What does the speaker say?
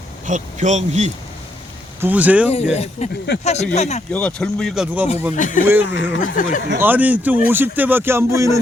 박병희. 부부세요? 예. 여가 젊으니까 누가 보면 오해를 할 수가 있어요. 아니, 또 50대밖에 안 보이는.